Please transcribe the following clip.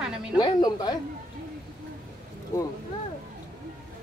Minum. Minum tak, eh?